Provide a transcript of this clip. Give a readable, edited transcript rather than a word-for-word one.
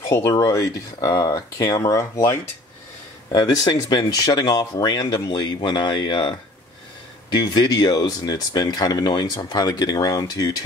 Polaroid camera light. This thing's been shutting off randomly when I do videos, and it's been kind of annoying, so I'm finally getting around to